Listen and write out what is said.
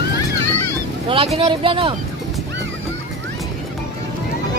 No lagi no Ribda no.